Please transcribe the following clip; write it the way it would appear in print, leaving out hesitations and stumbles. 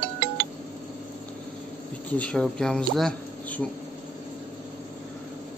Ikkinchi korobkamizda shu.